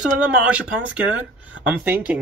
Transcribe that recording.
Personnellement, je pense que I'm thinking.